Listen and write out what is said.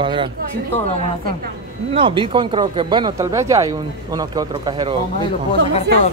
Sí, todo lo vamos a sacar. No, Bitcoin creo que, bueno, tal vez ya hay uno que otro cajero. Vamos a ver, lo puedo sacar todo.